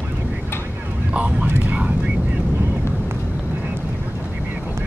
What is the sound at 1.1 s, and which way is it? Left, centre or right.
Vehicle, right.